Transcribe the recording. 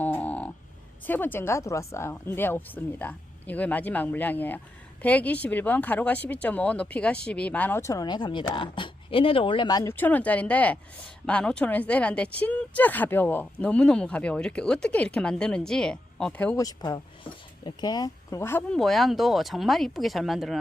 세 번째인가 들어왔어요. 근데 없습니다. 이거 마지막 물량이에요. 121번 가로가 12.5, 높이가 12, 15,000원에 갑니다. 얘네들 원래 16,000원짜리인데 15,000원에 세일하는데 진짜 가벼워. 너무너무 가벼워. 이렇게 어떻게 이렇게 만드는지 배우고 싶어요. 이렇게. 그리고 화분 모양도 정말 이쁘게 잘 만들어.